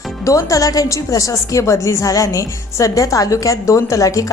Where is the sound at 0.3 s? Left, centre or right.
Left.